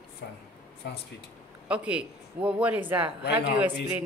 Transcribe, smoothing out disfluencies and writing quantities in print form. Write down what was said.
Fan speed. Okay, well, what is that? Right How do you explain?